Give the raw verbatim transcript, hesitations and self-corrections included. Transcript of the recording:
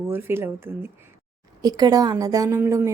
Bore feel అవుతుంది. ఇక్కడ అన్నదానంలో మేము.